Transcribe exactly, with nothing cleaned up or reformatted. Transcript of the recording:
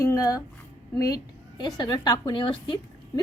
हिंग, मीठ हे सगळं टाकून व्यवस्थित.